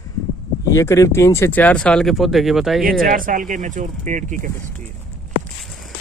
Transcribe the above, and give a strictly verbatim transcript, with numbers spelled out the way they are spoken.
ये करीब तीन से चार साल के पौधे की बताई है। ये चार साल के मैच्योर पेड़ की कैपेसिटी है।